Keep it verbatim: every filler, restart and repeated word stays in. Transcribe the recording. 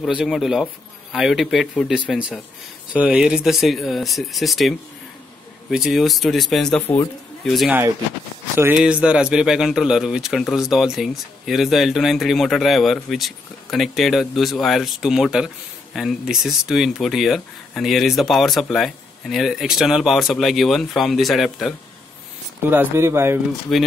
Project module of I O T pet food dispenser. So here is the uh, system which is used to dispense the food using I O T. So here is the Raspberry Pi controller which controls the all things. Here is the L two nine three motor driver which connected those wires to motor, and this is two input here, and here is the power supply, and here external power supply given from this adapter. To Raspberry Pi we need